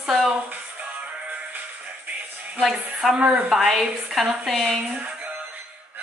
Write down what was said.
So like summer vibes kind of thing.